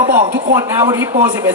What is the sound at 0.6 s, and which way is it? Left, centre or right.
Speech, centre.